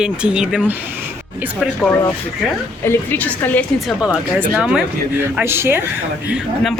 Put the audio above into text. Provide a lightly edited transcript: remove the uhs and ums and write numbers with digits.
Їдемо. Із приколів. Електрична лестниця балакає з нами. А ще нам.